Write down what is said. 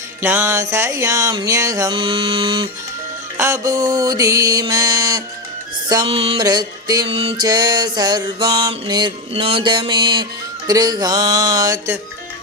नाशयाम्यहम्। अबूधीम समृद्धिं च सर्वां निर्नुद मे गृहात्।